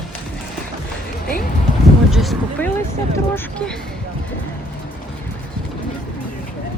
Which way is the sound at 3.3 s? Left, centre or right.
Centre.